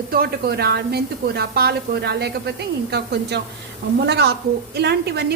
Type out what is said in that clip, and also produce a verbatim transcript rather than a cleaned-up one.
తోటకూర, మెంతికూర, పాలకూర, లేకపోతే ఇంకా కొంచెం మునగాకు ఇలాంటివన్నీ.